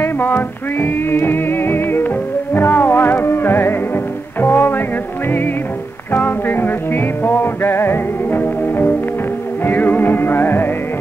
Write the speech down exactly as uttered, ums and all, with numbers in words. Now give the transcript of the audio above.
On trees. Now I'll stay, falling asleep, counting the sheep all day. You may.